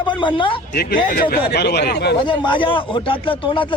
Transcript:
पण म्हणणं तेच होतं. बरोबर आहे. म्हणजे माझ्या होटातलं तोंडातलं.